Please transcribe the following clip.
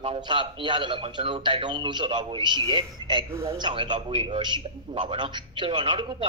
စာပြရတော့ကျွန်တော်တို့တိုက်တွန်းလို့ဆော့သွားဖို့ရှိတယ်။ညှိနှိုင်းဆောင်ရွက်သွားဖို့တော့ရှိမှာပေါ့နော်။ဆိုတော့နောက်တစ်ခုက